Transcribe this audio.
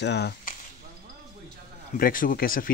Brake shoe को कैसे fit.